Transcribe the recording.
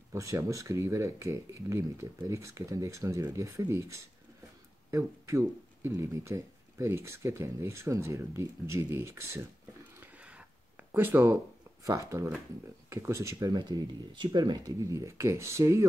Possiamo scrivere che il limite per x che tende a x con 0 di f di x è più il limite per x che tende a x con 0 di g di x. Questo fatto, allora, che cosa ci permette di dire? Ci permette di dire che se io